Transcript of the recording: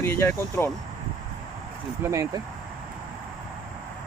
Grilla de control, simplemente.